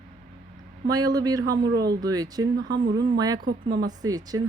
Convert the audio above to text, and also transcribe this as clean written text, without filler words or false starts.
Mayalı bir hamur olduğu için hamurun maya kokmaması için